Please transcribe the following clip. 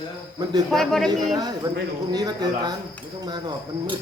มันดึก คอยบ่ได้มี แล้วพรุ่งนี้ก็ได้วันพรุ่งนี้ก็เจอกันไม่ต้องมาหรอกมันมืด